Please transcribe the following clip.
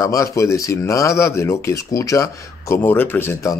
Jamás puede decir nada de lo que escucha como representante.